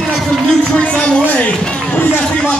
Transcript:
Some new tricks on the way. What do you guys think about?